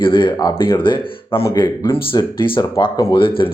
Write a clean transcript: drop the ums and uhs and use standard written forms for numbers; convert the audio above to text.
அப்படிங்கிறது நமக்கு glimpse teaser பார்க்கும்போதே தெரிஞ்சு.